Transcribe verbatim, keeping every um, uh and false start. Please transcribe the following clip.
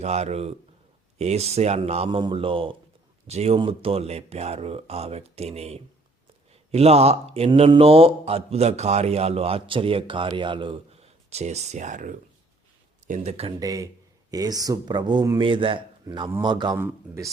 గారు ఏసయ నామములో జీవముతో లేపారు ఆ వ్యక్తిని. ఇలా ఎన్నెన్నో అద్భుత కార్యాలు, ఆశ్చర్య కార్యాలు చేశారు. ఎందుకంటే యేసు ప్రభువు మీద నమ్మకం.